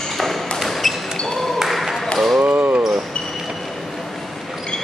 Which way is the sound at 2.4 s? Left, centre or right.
Right.